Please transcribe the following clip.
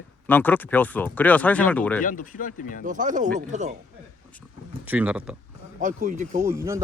난 그렇게 배웠어. 그래야 사회생활도 오래. 미안도 필요할 때 미안해. 너 사회생활 오래 못하잖아. 주임 달았다. 아, 그거 이제 겨우 2년.